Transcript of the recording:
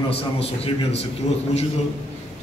Само со хемија да се труат луѓето.